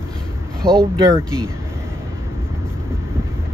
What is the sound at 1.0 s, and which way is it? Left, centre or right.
Speech, centre.